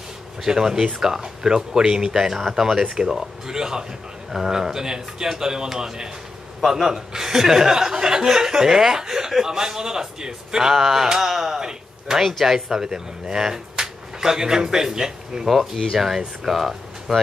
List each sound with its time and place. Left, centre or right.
0.5 s speech: centre
6.6 s speech: centre
10.7 s a sound: centre
11.1 s speech: centre
12.2 s a sound: centre
12.5 s speech: centre